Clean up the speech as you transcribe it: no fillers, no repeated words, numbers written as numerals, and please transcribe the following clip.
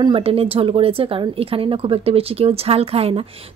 মাটনের ঝোল করেছে, কারণ এখানে না খুব একটা বেশি কেউ ঝাল খায় না।